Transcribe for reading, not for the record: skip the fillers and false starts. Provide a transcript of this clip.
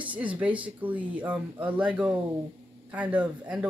This is basically a Lego kind of